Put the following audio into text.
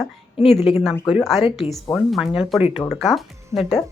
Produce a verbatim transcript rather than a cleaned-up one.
ഇനി ഇതിലേക്ക് നമുക്കൊരു അര ടീസ്പൂൺ മഞ്ഞൾപ്പൊടി ഇട്ട് കൊടുക്കാം. എന്നിട്ട്